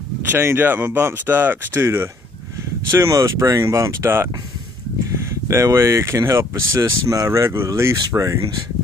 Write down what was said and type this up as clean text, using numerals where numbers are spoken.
Change out my bump stocks to the SumoSpring bump stock. That way it can help assist my regular leaf springs.